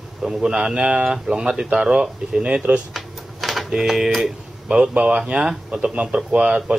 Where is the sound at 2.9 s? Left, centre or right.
Centre.